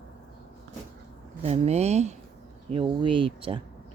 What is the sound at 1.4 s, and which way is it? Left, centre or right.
Speech, right.